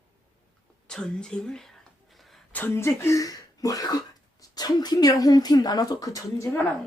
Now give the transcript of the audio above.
전쟁을 해라. 전쟁 뭐라고? 청팀이랑 홍팀 나눠서 그 전쟁하라는.